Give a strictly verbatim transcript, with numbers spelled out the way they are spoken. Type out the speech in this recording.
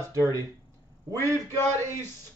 That's dirty. We've got a